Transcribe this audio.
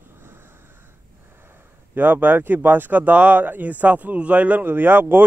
Ya belki başka daha insaflı uzaylılar ya.